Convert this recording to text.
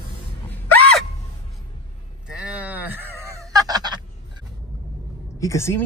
Damn. He could see me?